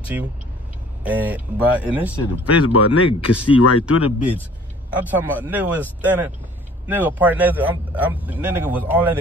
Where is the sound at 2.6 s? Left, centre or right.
Left.